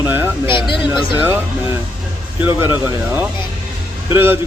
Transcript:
나요? 네, 눈을 안녕하세요. 네, 기로베라고 해요. 네. 그래가지고.